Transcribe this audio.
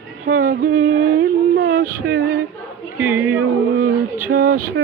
ফাগুন মাসে কি উচ্ছ্বাসে।